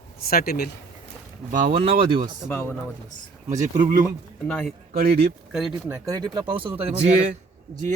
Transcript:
60 ml. 52वा दिवस. 52वा दिवस. म्हणजे प्रिब्लूम? नाही. कळी डीप? करेटीप नाही, करेटीपला पाऊसच होता. जी. जी.